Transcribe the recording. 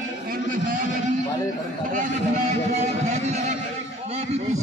उनके साथ।